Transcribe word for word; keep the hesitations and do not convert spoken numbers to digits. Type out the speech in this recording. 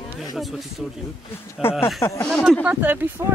Yeah, that's what he told you. Uh, But, but uh, before.